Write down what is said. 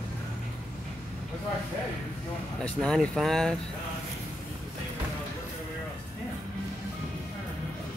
That's 95.